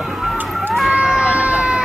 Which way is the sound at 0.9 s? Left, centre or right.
Centre.